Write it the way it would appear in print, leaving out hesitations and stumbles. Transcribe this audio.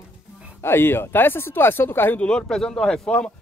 Aí, ó. Tá essa situação do carrinho do Louro, precisando de uma reforma.